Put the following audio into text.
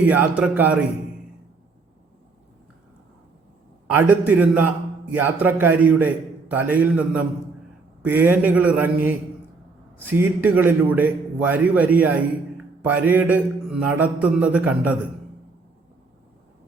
യാത്രക്കാരി അടുത്തിരുന്ന യാത്രക്കാരിയുടെ തലയിൽ നിന്നും പേനുകളിറങ്ങി സീറ്റുകളിലൂടെ വരി വരിയായി പരേഡ് നടത്തുന്നത് കണ്ടത്.